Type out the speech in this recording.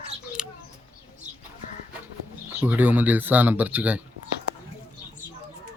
व्हिडिओमधील 6 नंबरची गाय.